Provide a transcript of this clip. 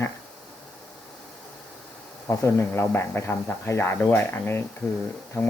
เพราะส่วนหนึ่งเราแบ่งไปทำสังขยาด้วย อันนี้คือทั้ง